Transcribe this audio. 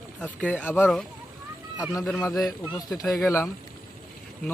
আজকে আবারও আপনাদের মাঝে উপস্থিত হয়ে গেলাম।